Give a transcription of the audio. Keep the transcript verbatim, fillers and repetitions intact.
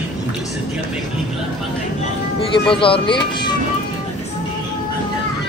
Uyga bozorlik.